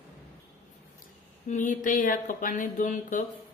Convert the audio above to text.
मी इथे या कपाने 2 कप.